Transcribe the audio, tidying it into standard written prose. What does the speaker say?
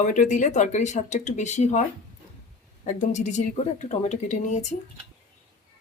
Tomato দিলে তরকারির স্বাদটা একটু বেশি হয়। একদম ঝিরিঝিরি করে একটু টমেটো কেটে নিয়েছি।